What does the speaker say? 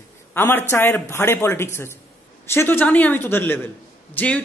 আমার চায়ের ভাড়ে পলিটিক্স আছে, সে তো জানি আমি তোদের লেভেল। যে।